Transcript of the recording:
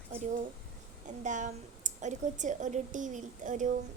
ഒരു എന്താ ഒരു കൊച്ച് ഒരു ടിവിയിൽ ഒരു.